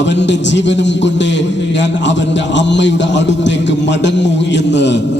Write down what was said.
അവന്റെ ജീവനും കൊണ്ട് ഞാൻ അവന്റെ അമ്മയുടെ അടുത്തേക്ക് മടങ്ങൂ എന്ന്.